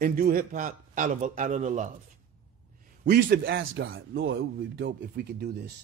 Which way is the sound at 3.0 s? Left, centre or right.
Right.